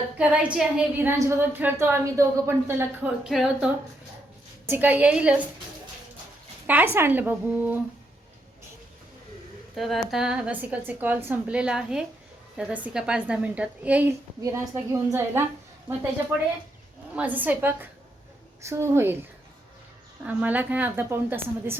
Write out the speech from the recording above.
करायची आहे. विरांशबरोबर खेळतो आम्ही दोघं पण, त्याला खेळवतो. रसिका येईलच. काय सांडलं बाबू? तर आता रसिकाचे कॉल संपलेला आहे, तर रसिका 5-10 मिनटात येईल विरांशला घेऊन जायला. मग त्याच्यापुढे माझा स्वयंपाक सुरू होईल. आम्हाला काय अर्धा पाऊण तासामध्ये.